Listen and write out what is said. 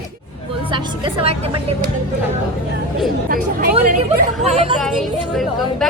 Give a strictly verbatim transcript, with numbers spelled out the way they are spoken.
बोल साक्षी, कसं वाटते बर्थडे बद्दल तुला? Welcome.